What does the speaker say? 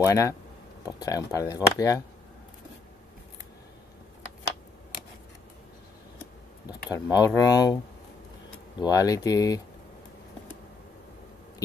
Buena, pues trae un par de copias. Doctor Morrow, Duality.